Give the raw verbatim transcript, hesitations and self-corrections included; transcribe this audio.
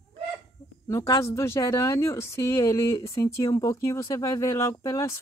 No caso do gerânio, se ele sentir um pouquinho, você vai ver logo pelas